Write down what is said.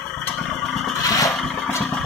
(no speech)